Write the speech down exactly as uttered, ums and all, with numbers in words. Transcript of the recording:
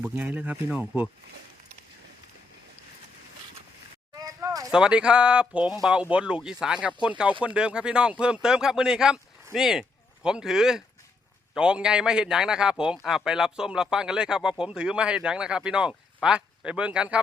บักไงเลยครับพี่น้องพู สวัสดีครับ ผมบ่าวอุบลลูกอีสานครับคนเก่าคนเดิมครับพี่น้องเพิ่มเติมครับมื้อนี้ครับ นี่ผมถือ จองไงมาเห็นหยังนะครับผมอ่าไปรับส้มรับฟังกันเลยครับว่าผมถือมาเห็นหยังนะครับ พี่น้องไปไปเบิ่งกันครับ